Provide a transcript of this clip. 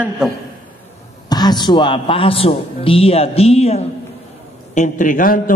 Paso a paso, día a día, entregando.